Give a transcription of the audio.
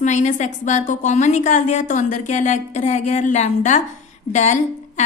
Minus x बार को common निकाल दिया तो अंदर क्या रह गया, लैम्डा डेल।